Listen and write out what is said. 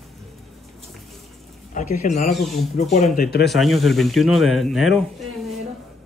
Aquí Genaro que cumplió 43 años el 21 de enero. De enero.